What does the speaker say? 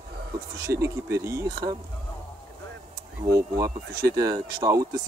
Und verschiedene Bereiche, wo eben verschiedene Gestalten sind.